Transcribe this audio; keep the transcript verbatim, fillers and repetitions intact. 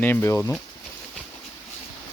പിന്നെയും പോന്നു.